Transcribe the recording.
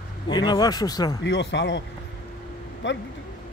I na vašu stranu. I ostalo. Pa,